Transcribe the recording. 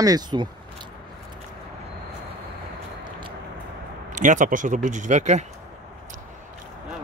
Miejscu. Jaca poszedł obudzić Werkę.